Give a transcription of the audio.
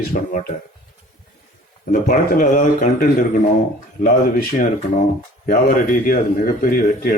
பண்ண மாட்டார். அந்த படத்தில் ஏதாவது கண்டென்ட் இருக்கணும், இல்லாத விஷயம் இருக்கணும், வியாபார ரீதியாக அது மிகப்பெரிய வெற்றி.